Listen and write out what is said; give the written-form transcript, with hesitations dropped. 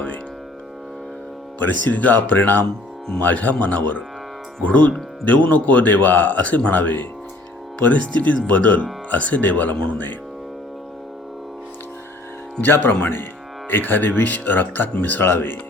परिस्थितीचा परिणाम माझ्या मनावर घडू देऊ नको देवा असे म्हणावे. परिस्थितीच बदल असे देवाला म्हणू नये. ज्याप्रमाणे एखादे विष रक्तात मिसळावे.